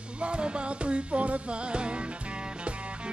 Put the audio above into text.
Lord, about 3:45.